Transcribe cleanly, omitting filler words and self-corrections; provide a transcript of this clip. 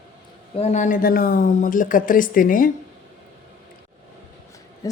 ಇವಾಗ ನಾನು ಇದನ್ನು ಮೊದಲು ಕತ್ತರಿಸ್ತೀನಿ.